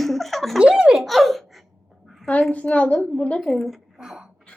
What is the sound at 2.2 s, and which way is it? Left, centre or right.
A woman's voice, centre.